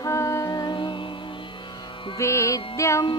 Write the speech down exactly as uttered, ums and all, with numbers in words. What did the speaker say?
वेद्यं।